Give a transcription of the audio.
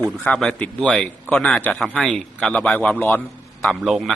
ฝุ่นคราบอะไรติดด้วย ก็น่าจะทำให้การระบายความร้อนต่ำลงนะ